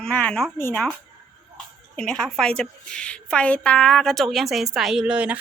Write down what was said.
หน้าเนาะนี่เนาะ เห็นไหมคะ ไฟตากระจกยังใสๆอยู่เลยนะคะ